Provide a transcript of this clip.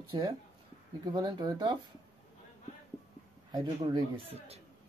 হচ্ছে equivalent weight of hydrochloric acid.